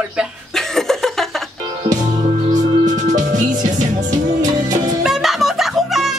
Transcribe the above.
Golpear. Y si hacemos un muñeco. ¡Ven, vamos a jugar!